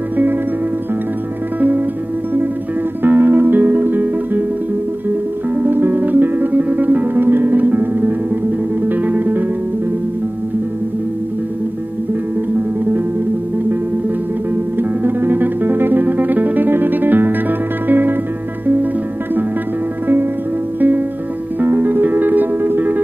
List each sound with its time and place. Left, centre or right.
3.0 s music: right
5.6 s music: right
14.8 s music: right
21.5 s music: right